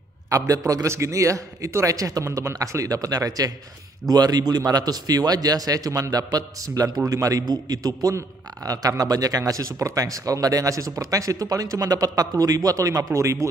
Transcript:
Update progress gini ya, itu receh teman-teman, asli dapatnya receh. 2.500 view aja saya cuma dapat 95.000, itu pun karena banyak yang ngasih super thanks. Kalau nggak ada yang ngasih super thanks itu paling cuma dapat 40.000 atau 50.000.